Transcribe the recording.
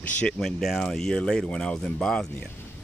The shit went down a year later when I was in Bosnia.